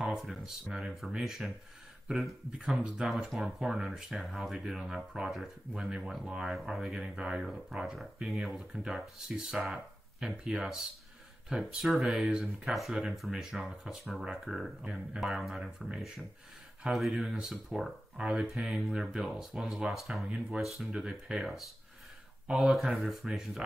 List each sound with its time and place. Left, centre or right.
0.0 s speech: centre
12.3 s speech: centre
12.6 s speech: centre
18.1 s speech: centre